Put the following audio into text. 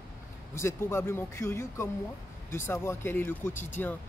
Vous êtes probablement curieux comme moi de savoir quel est le quotidien.